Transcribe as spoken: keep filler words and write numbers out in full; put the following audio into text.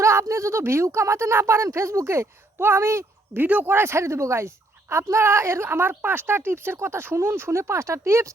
আপনি যদি ভিউ কামাতে না পারেন ফেসবুকে, তো আমি ভিডিও করাই ছাড়িয়ে দেবো গাইস। আপনারা এর আমার পাঁচটা টিপসের কথা শুনুন, শুনে পাঁচটা টিপস।